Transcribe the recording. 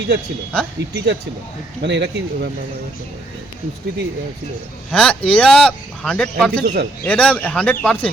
Teacher ছিল? হ্যাঁ? Teacher ছিল, মানে এরা কি দুষ্কৃতী ছিল এরা? হ্যাঁ, এরা 100%। Antisocial? এরা 100%।